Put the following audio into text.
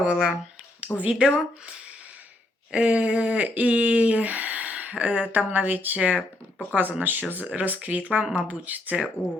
У відео. І там навіть показано, що розквітла, мабуть, це у